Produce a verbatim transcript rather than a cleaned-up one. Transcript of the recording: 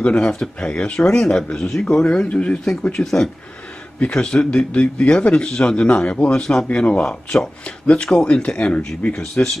Going to have to pay us or any of that business. You go there and you think what you think, because the, the, the, the evidence is undeniable and it's not being allowed. So let's go into energy, because this